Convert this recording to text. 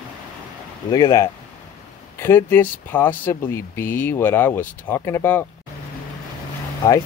Look at that. Could this possibly be what I was talking about? I